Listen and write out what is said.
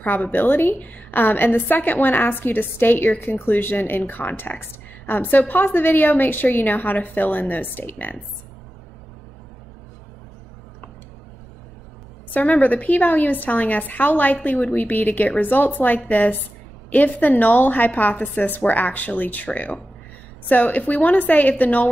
Probability. And the second one asks you to state your conclusion in context. So pause the video, make sure you know how to fill in those statements. So remember, the p-value is telling us how likely would we be to get results like this if the null hypothesis were actually true. So if we want to say if the null